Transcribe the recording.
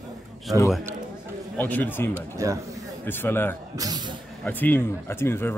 So all through the team, like, you know, this fella, our team is very,